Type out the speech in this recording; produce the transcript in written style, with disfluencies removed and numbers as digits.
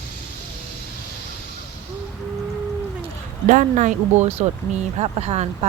ด้านในอุโบสถมีพระประธานป